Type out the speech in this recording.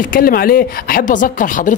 نتكلم عليه أحب اذكر حضرتك.